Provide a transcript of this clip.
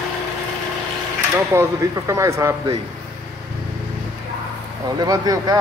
Dá um pause no vídeo para ficar mais rápido aí. Ó, levantei o carro.